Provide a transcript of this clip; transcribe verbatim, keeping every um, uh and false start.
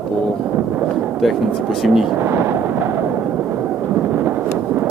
По техніці посівній.